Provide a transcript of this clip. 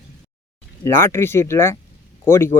Lottery சீட்டில் கோடி.